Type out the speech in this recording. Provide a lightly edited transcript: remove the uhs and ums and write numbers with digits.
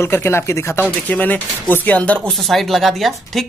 करके नाप के दिखाता हूँ। देखिए मैंने उसके अंदर उस साइड लगा दिया, ठीक।